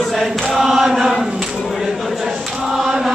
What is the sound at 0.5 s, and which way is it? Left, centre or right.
Chant, centre.